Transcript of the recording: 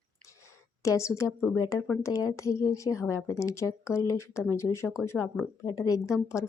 ત્યાં સુધી આપણું બેટર પણ તૈયાર થઈ ગયું છે. હવે આપણે તેને ચેક કરી લઈશું. તમે જોઈ શકો છો, આપણું બેટર એકદમ પરફેક્ટ.